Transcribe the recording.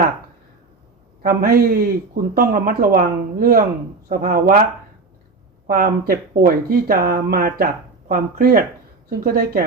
ก ทำให้คุณต้องระมัดระวังเรื่องสภาวะ ความเจ็บป่วยที่จะมาจากความเครียด ซึ่งก็ได้แก่